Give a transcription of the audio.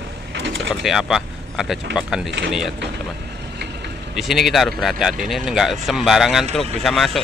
Seperti apa? Ada jebakan di sini ya teman-teman. Di sini kita harus berhati-hati, ini nggak sembarangan truk bisa masuk.